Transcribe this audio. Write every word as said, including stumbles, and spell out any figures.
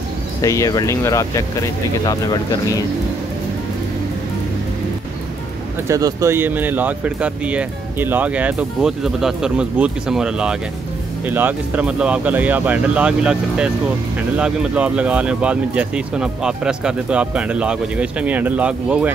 सही है। वेल्डिंग वगैरह आप चेक करें, इस तरीके से आपने वेल्ड करनी है। अच्छा दोस्तों, ये मैंने लॉक फिट कर दी है। ये लॉक है तो बहुत ही ज़बरदस्त और मजबूत किस्म वाला लॉक है। ये लॉक इस तरह मतलब आपका लगे, आप हैंडल लॉक भी लग सकता है इसको, हैंडल लॉक भी मतलब आप लगा लें, बाद में जैसे ही इसको ना आप प्रेस कर दे तो आपका हैंडल लॉक हो जाएगा। इस टाइम ये हैंडल लॉक हुआ हुआ है।